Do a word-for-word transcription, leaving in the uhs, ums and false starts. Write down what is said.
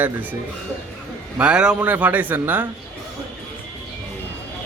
দিছি। ভাইয়েরাও মনে হয় ফাটাইছেন না?